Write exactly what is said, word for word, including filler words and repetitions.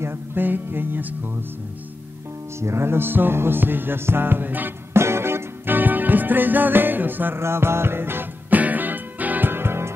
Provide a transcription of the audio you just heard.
Pequeñas cosas, cierra los ojos, ella sabe, estrella de los arrabales.